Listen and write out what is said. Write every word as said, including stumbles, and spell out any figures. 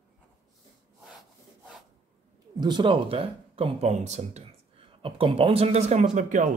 दूसरा होता है कंपाउंड सेंटेंस। अब कंपाउंड सेंटेंस का मतलब क्या होता है?